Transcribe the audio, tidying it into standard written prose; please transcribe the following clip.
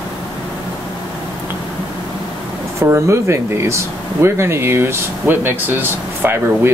For removing these, we're going to use Whip Mix's fiber wheel.